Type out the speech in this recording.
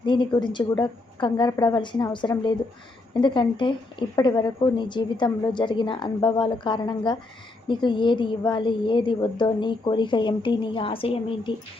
దీని గురించి కూడా కంగారు పడవలసిన అవసరం లేదు. ఎందుకంటే ఇప్పటి వరకు నీ జీవితంలో జరిగిన అనుభవాల కారణంగా నీకు ఏది ఇవ్వాలి, ఏది వద్దో, నీ కోరిక ఏమిటి, నీ ఆశయం ఏంటి?